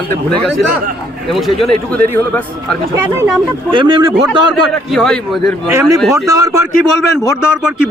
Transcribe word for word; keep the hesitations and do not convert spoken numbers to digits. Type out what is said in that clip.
আনতে ভুলে গেছিলাম এবং সেই জন্য এটুকু দেরি হলো, ব্যাস, আর কিছু না। এমনি এমনি ভোট দেওয়ার পর এরা কি হয় ওদের? এমনি ভোট দেওয়ার পর কি বলবেন? ভোট দেওয়ার পর কি?